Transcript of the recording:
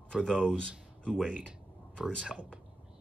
for those who wait for his help.